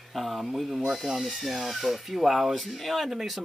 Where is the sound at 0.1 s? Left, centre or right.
Centre.